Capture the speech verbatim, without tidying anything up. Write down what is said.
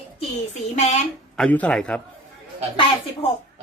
จีสีแมน อายุเท่าไหร่ครับ แปดสิบหก